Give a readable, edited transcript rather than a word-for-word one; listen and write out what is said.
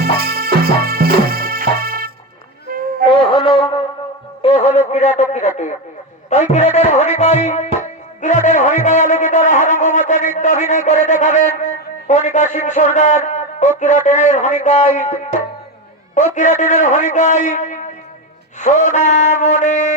এ হলো কিরাট কিরাটে। তাই কিরাটের ভূমিকায় আলোকিত রঙ্গমঞ্চে নৃত্য অভিনয় করে দেখাবেন কণিকা সিং সর্দার ও কিরাটের ভূমিকায় সোনামণি।